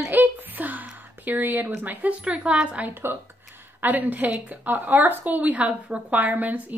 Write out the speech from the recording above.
Eighth period was my history class I took. I didn't take, our school we have requirements.